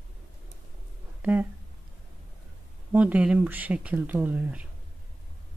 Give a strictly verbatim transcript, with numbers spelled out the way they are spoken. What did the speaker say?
Ve modelim bu şekilde oluyor.